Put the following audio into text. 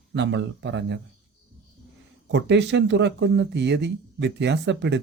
നമ്മൾ പറഞ്ഞത്. കൊട്ടേഷൻ തുറക്കുന്ന തീയതി വ്യത്യാസപ്പെടുത്തി.